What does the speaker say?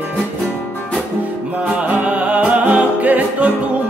Más que esto tú.